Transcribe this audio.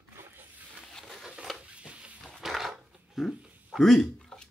Oui.